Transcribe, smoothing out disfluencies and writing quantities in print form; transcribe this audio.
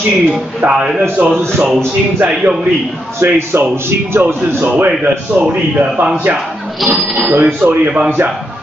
去打人的时候是手心在用力，所以手心就是所谓的受力的方向，所谓受力的方向。